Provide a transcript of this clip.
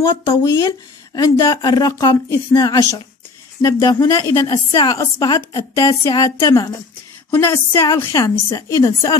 الطويل عند الرقم 12. نبدأ هنا. إذا الساعة أصبحت 9 تماما. هنا الساعة 5. إذا.